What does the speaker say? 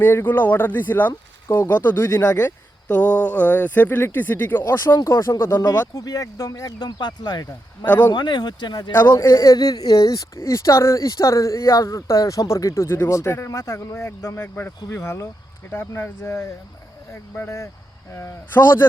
এগুলো অর্ডার দিছিলাম গত 2 দিন আগে। তো সেফ ইলেকট্রিসিটিকে অসংখ্য অসংখ্য ধন্যবাদ। খুবই একদম একদম পাতলা এটা, মানে মনে হচ্ছে না যে। এবং এর স্টারের ইয়ারটা সম্পর্কে একটু যদি বলতে। স্টারের মাথাগুলো একদম একবারে খুবই ভালো। এটা আপনার যে একবারে সহজে।